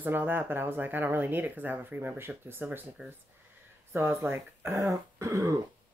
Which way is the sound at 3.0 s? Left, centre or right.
Centre.